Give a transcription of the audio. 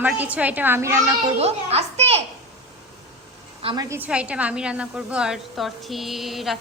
আমার কিছু আইটেম আমি রান্না করব। আস্তে, আমার কিছু আইটেম আমি রান্না করব আর তর্থি।